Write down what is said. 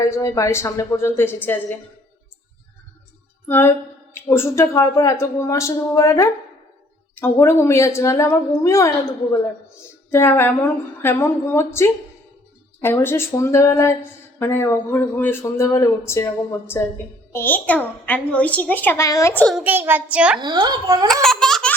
একদম এই বাড়ির সামনে পর্যন্ত এসেছি আজকে। আর ওষুধটা খাওয়ার পর এত ঘুম আসছে দুপুরবেলাটা, ওপরে ঘুমিয়ে যাচ্ছে, নাহলে আমার ঘুমই হয় না দুপুরবেলায়। তো এমন এমন ঘুমোচ্ছি, একবার সে সন্ধ্যেবেলায় মানে ওপরে ঘুমিয়ে সন্ধ্যেবেলায় উঠছে, এরকম হচ্ছে আর কি। এই তো আমি ঐশী, সবাই আমার চিনতেই পারছো। পারবো না।